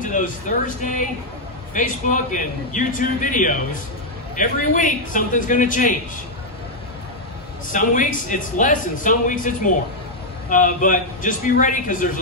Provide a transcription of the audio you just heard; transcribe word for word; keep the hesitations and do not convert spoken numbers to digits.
To those Thursday Facebook and YouTube videos. Every week, something's gonna change. Some weeks it's less and some weeks it's more. Uh, but just be ready, 'cause there's